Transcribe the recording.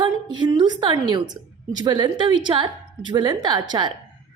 Hindustan news, ज्वलंत विचार, ज्वलंत आचार.